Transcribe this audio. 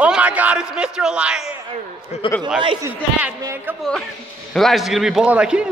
Oh my God, it's Mr. Elias. Elias' dad, man. Come on. Elias is going to be bald like you.